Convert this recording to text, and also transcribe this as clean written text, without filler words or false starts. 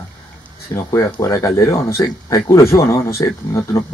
Si no juega, jugará Calderón, no sé, calculo yo, ¿no? No sé, no.